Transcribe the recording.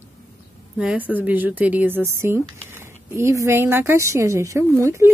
Né? Essas bijuterias assim. E vem na caixinha, gente. É muito